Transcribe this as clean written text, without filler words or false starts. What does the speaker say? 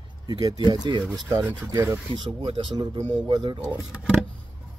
You get the idea. We're starting to get a piece of wood that's a little bit more weathered off.